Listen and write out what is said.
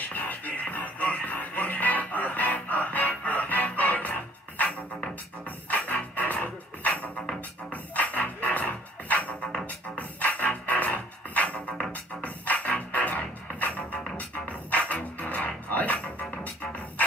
Ay.